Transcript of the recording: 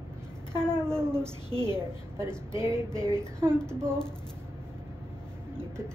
Kind of a little loose here, but it's very, very comfortable. Let me put